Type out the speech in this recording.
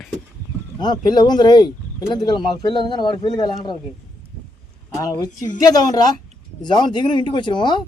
పెళ్ళి ఉంది రే, పెళ్ళి ఎందుకు మాకు పెళ్ళి ఉంది కానీ వాడికి పెళ్ళి కావాలి వెంకట్రావుకి. వచ్చి ఇదే జామును రా, ఈ జామును దిగిన ఇంటికి వచ్చినాము.